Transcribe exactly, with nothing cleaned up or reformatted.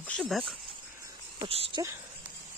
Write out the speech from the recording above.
Grzybek. Patrzcie.